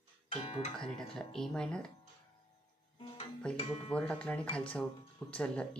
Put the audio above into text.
एक बोट खाली टाकलं ए मायनर, पहिलं बोट वर टाकलं आणि खालचं उचललं.